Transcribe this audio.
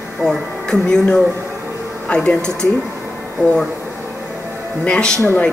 Or communal identity or national.